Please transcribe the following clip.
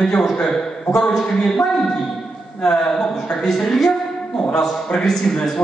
Девушка бугорочек имеет маленький, ну, потому что как весь рельеф, ну, раз уж прогрессивное свойство.